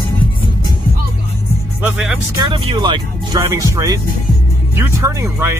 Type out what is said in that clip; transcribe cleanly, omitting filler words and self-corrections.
Oh god. Leslie, I'm scared of you, like, driving straight. You turning right.